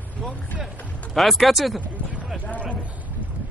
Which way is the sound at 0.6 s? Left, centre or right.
Centre.